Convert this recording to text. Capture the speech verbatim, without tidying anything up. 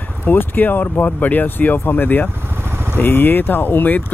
Host किया और बहुत बढ़िया सी ऑफ हमें दिया। ये था उमेद।